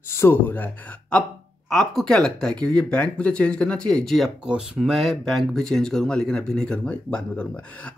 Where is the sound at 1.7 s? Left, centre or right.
Centre.